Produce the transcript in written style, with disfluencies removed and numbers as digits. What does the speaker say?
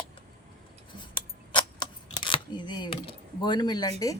ఇది బోనిమిల్ అండి.